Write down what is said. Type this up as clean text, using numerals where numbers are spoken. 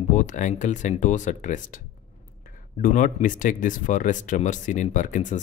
Both ankles and toes at rest. Do not mistake this for rest tremor seen in Parkinson's.